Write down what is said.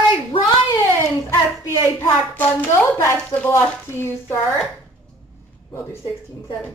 Right, Ryan's SBA pack bundle. Best of luck to you, sir. We'll do 16, 17.